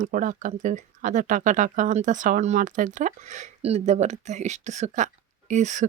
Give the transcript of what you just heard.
ಕೂಡ ಹಾಕ್ಕೊಂತೀವಿ. ಅದು ಟಕ ಟಕ ಅಂತ ಸೌಂಡ್ ಮಾಡ್ತಾಯಿದ್ರೆ ನಿದ್ದೆ ಬರುತ್ತೆ. ಇಷ್ಟು ಸುಖ, ಈ ಸುಖ.